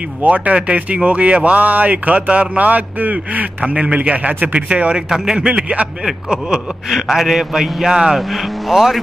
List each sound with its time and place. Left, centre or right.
0.3 s speech: right
3.7 s speech: right
4.6 s speech: right
5.1 s a man's voice: centre
8.2 s speech: centre